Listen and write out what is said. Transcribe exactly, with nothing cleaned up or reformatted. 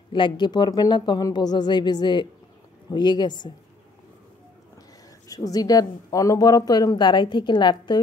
লাগিয়ে পড়বে না, তখন বোঝা যাইবে যে হয়ে গেছে। সুজিটা অনবরত এরকম দাঁড়াই থেকে লাড়তে।